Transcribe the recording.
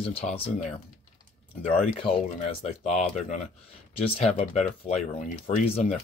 And toss in there. They're already cold, and as they thaw, they're going to just have a better flavor. When you freeze them, their